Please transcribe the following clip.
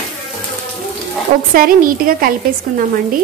ఒకసారి నీట్గా కలిపేసుకుందామండి.